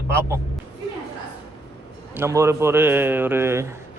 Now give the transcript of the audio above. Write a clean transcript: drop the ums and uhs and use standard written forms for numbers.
பார்ப்போம். நம்ம ஒரு இப்போ ஒரு ஒரு.